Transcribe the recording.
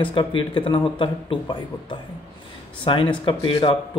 इसका पीरियड कितना होता है, 2 पाई होता है। साइन इसका पीरियड आप